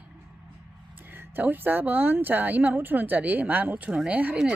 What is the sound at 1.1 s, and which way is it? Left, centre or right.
Speech, right.